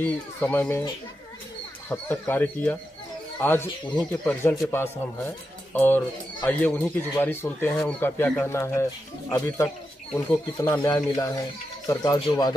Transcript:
समय में हद तक कार्य किया। आज उन्हीं के परिजन के पास हम हैं और आइए उन्हीं की जुबानी सुनते हैं, उनका क्या कहना है, अभी तक उनको कितना न्याय मिला है, सरकार जो वादा।